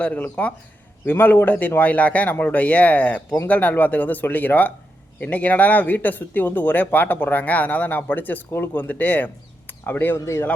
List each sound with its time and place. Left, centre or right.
0.0 s speech: left